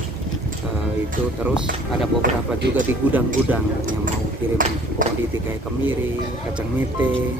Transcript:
Itu terus ada beberapa juga di gudang-gudang yang mau kirim komoditi kayak kemiri, kacang mete.